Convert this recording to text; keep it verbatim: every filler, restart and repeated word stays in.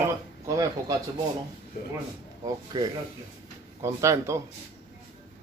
Com'è focaccia buono? Buono. Ok. Grazie. Contento?